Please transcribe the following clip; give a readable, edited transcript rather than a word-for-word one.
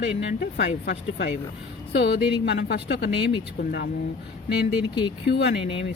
ఎన్నంటే 5, first 5. So దీనికి మనం first ఒక నేమ్ ఇచ్చుకుందాము. నేను దీనికి క్యూ అనే నేమ్.